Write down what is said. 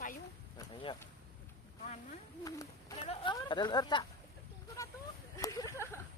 Payung. Nah, iya. Mana? Ada leueur. Ada leueur, Cak. Tunggu atuh.